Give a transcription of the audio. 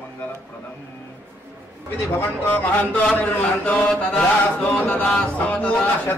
మంగళప్రదం. ఇది భవంతో మహంతో కుర్వంతో తదాస్తు తదాస్తు తదా.